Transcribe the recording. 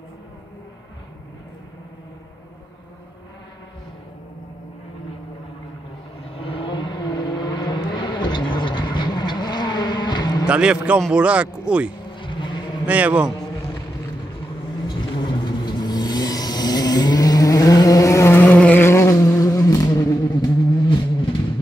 Está ali a ficar um buraco. Ui, nem é bom.